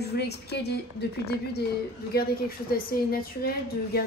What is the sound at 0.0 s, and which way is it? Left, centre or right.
Speech, left.